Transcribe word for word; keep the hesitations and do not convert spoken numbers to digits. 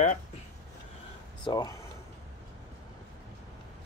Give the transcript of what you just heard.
So.